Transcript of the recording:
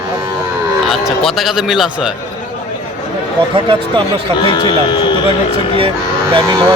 আচ্ছা, কথা কাজে মিল আছে? কথা কাজ তো আমরা সাথেই ছিলাম, সুতরাং হচ্ছে গিয়ে ব্যামিল হওয়ার।